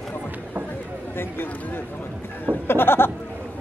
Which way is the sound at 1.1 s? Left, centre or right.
Left.